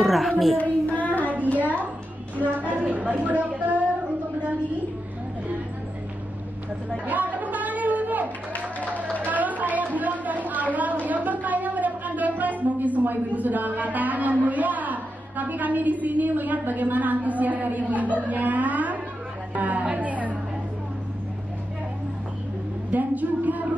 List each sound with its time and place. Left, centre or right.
0.0 s a sound: centre
0.6 s child singing: left
1.3 s a woman's voice: right
7.1 s a sound: right
9.1 s a woman's voice: right
22.8 s speech: right